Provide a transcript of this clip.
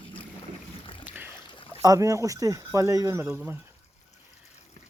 Abine kuş değil. Balyayı vermedi o zaman.